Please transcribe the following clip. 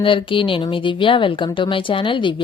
అందరికీ నేను మీ Divya. Welcome to my channel Divya.